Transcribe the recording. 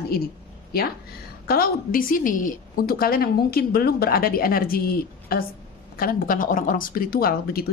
Ini, ya. Kalau di sini untuk kalian yang mungkin belum berada di energi, kalian bukanlah orang-orang spiritual begitu.